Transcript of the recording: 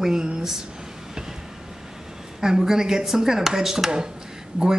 Wings. And we're gonna get some kind of vegetable going.